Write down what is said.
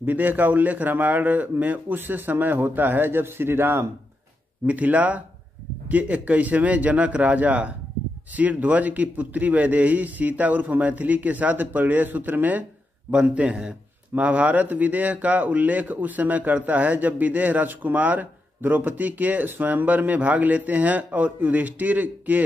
विदेह का उल्लेख रामायण में उस समय होता है जब श्री राम मिथिला के 21वें जनक राजा शीरध्वज की पुत्री वैदेही सीता उर्फ मैथिली के साथ परिणय सूत्र में बनते हैं। महाभारत विदेह का उल्लेख उस समय करता है जब विदेह राजकुमार द्रौपदी के स्वयंवर में भाग लेते हैं और युधिष्ठिर के